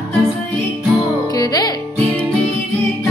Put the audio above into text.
के अरे?